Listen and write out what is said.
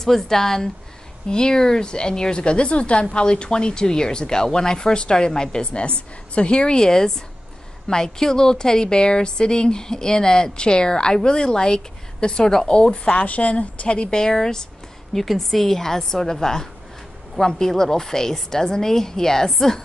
Was done years and years ago. This was done probably 22 years ago when I first started my business. So here he is, my cute little teddy bear sitting in a chair. I really like the sort of old-fashioned teddy bears. You can see he has sort of a grumpy little face, doesn't he? Yes.